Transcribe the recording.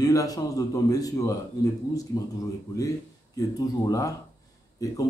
J'ai eu la chance de tomber sur une épouse qui m'a toujours épaulé, qui est toujours là. Et comme